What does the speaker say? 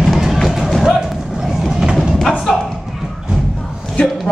Right. And stop. Good.